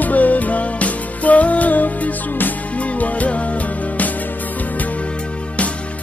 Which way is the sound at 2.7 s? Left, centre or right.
Left.